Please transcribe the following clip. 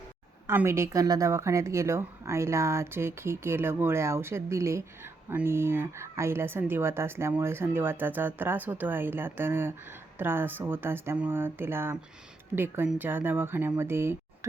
आम्ही डेक्कनला दवाखान्यात गेलो. आईला चेकही केलं, गोळ्या औषध दिले आणि आईला संधिवात असल्यामुळे संधिवाताचा त्रास होतो आईला, तर त्रास होत असल्यामुळं तिला डेक्कनच्या दवाखान्यामध्ये.